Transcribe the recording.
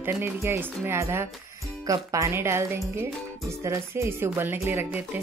ले लिया, इसमें आधा कप पानी डाल देंगे। इस तरह से इसे उबलने के लिए रख देते हैं।